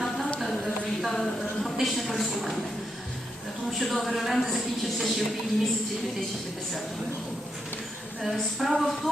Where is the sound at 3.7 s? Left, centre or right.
Centre.